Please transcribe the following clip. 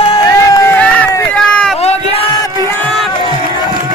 हो गया।